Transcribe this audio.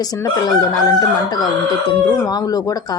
చిన్నపిల్లలు తినాలంటే మంటగా ఉంటే తినరు. మామూలు కూడా.